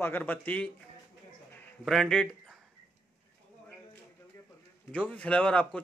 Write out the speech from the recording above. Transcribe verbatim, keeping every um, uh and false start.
अगरबत्ती ब्रांडेड, जो भी फ्लेवर आपको।